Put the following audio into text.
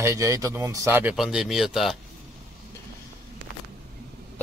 Rede aí, todo mundo sabe, a pandemia tá.